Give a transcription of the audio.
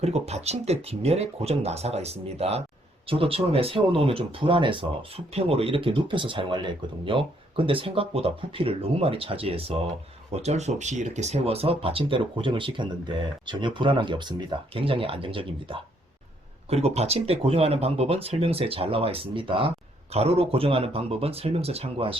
그리고 받침대 뒷면에 고정 나사가 있습니다. 저도 처음에 세워놓으면 좀 불안해서 수평으로 이렇게 눕혀서 사용하려 했거든요. 근데 생각보다 부피를 너무 많이 차지해서 어쩔 수 없이 이렇게 세워서 받침대로 고정을 시켰는데 전혀 불안한 게 없습니다. 굉장히 안정적입니다. 그리고 받침대 고정하는 방법은 설명서에 잘 나와 있습니다. 가로로 고정하는 방법은 설명서 참고하시고.